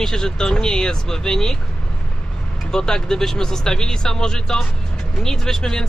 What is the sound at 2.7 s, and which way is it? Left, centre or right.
Speech, centre.